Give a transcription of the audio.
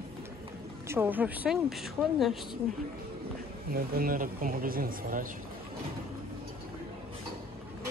Че, уже все не пешеходное, что ли? Надо, наверное, по магазину сворачивать.